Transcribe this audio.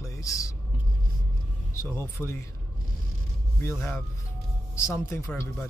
Place. So hopefully we'll have something for everybody.